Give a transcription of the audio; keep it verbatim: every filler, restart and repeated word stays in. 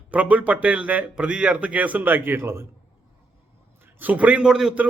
പ്രഫുൽ പട്ടേലിനെ പ്രതി ചേർത്ത് കേസുണ്ടാക്കിയിട്ടുള്ളത്. സുപ്രീം കോടതി ഉത്തരവ്.